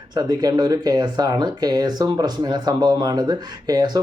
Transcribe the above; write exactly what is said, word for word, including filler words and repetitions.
ശ്രദ്ധിക്കേണ്ട ഒരു കേസാണ്. കേസും പ്രശ്ന സംഭവമാണിത്. കേസും.